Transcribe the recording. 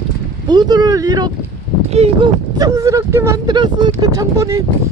모두를 이렇게 걱정스럽게 만들었어. 그 장본인.